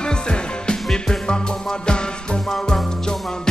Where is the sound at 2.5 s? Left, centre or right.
Centre.